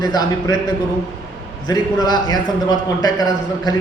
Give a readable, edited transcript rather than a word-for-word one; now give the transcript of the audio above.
द्यायचा आम्ही प्रयत्न करू. जरी कुणाला या संदर्भात कॉन्टॅक्ट करायचा असेल, खाली.